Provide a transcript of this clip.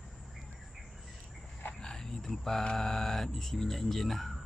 Ini tempat isi minyak enjin lah.